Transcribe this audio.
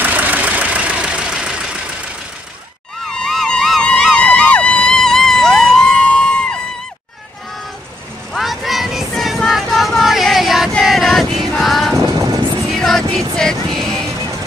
Okreni se, zlato moje, ja te radi imam, sirotice ti.